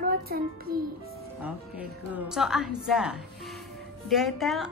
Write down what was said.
And peace. Okay, good. So Ahza, they tell